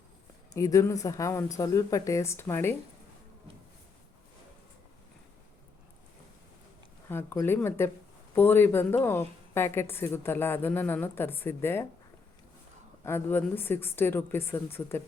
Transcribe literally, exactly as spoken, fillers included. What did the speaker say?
ಇದನ್ನು ಸಹ ಒಂದು ಸ್ವಲ್ಪ ಟೇಸ್ಟ್ ಮಾಡಿ ಹಾಕ್ಕೊಳ್ಳಿ. ಮತ್ತು ಪೂರಿ ಬಂದು ಪ್ಯಾಕೆಟ್ ಸಿಗುತ್ತಲ್ಲ, ಅದನ್ನು ನಾನು ತರಿಸಿದ್ದೆ. ಅದು ಒಂದು ಸಿಕ್ಸ್ಟಿ ರುಪೀಸ್ ಅನಿಸುತ್ತೆ.